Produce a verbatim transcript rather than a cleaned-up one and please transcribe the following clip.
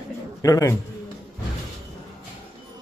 You know what I mean?